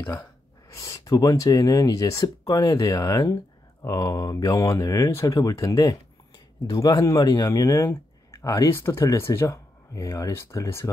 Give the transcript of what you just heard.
두 번째는 이제 습관에 대한 명언을 살펴볼 텐데 누가 한 말이냐면은 아리스토텔레스죠. 예, 아리스토텔레스가.